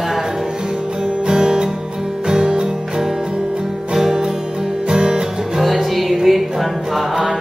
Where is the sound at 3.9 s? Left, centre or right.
Centre.